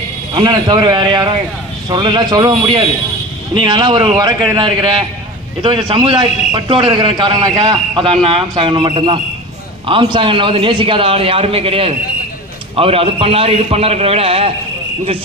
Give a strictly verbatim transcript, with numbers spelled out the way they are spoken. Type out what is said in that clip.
அண்ணனை தவிர வேறு யாரும் சொல்லல, சொல்லவும் முடியாது. இன்னைக்கு நல்லா ஒரு வழக்கறிஞனாக இருக்கிறேன், ஏதோ இந்த சமுதாய பற்றோடு இருக்கிற காரணம்னாக்கா அது அண்ணன் ஆம்சாங்கண்ணன் மட்டும்தான். ஆம்சாங்கண்ணனை வந்து நேசிக்காத ஆள் யாருமே கிடையாது. அவர் அது பண்ணார், இது பண்ணாருன்றத விட இந்த.